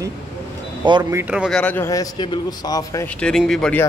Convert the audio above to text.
और मीटर वगैरह जो है इसके बिल्कुल साफ़ हैं, स्टीयरिंग भी बढ़िया।